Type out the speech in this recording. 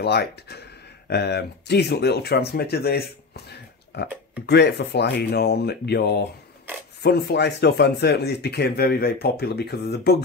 Liked. Decent little transmitter this. Great for flying on your Funfly stuff, and certainly this became very, very popular because of the bug